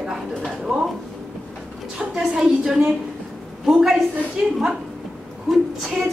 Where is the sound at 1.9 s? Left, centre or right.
Centre.